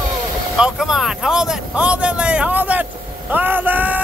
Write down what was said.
Oh, come on. Hold it. Hold it, Lee. Hold it. Hold it.